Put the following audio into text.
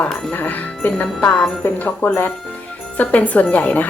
านนะคะ เป็นน้ำตาลเป็นช็อกโกแลต จะเป็นส่วนใหญ่นะคะ